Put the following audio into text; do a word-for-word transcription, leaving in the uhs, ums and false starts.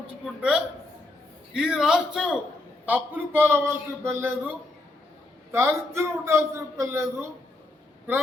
ఉంచుకుంటే ఈ రాష్ట్రం అప్పులు పాలవ్వాల్సిన పని లేదు, దారిద్ర్యం ఉండాల్సిన పని లేదు.